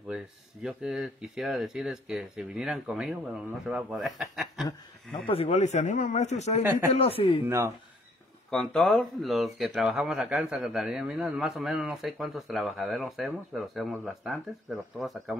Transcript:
Pues yo que quisiera decirles que se vinieran conmigo, pero no se va a poder. No, pues igual y se anima, maestro, usted invítelos y... No, con todos los que trabajamos acá en Santa Catarina de Minas, más o menos no sé cuántos trabajadores somos, pero somos bastantes, pero todos sacamos.